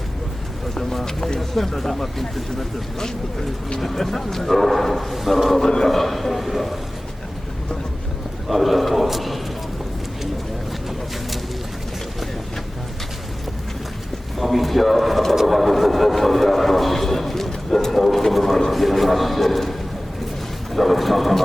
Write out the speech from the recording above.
To, że ma 5 cm, to jest Ruch Narodowy Kasia Maria Młodzież. Komisja na parowanie ZZ Solidarność zespołu numer 11 z Aleksandrem.